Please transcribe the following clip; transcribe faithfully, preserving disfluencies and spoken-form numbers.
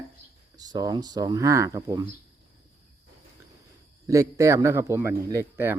สองสองห้าครับผม เลขแต้มนะครับผมบัดนี้เลขแต้ม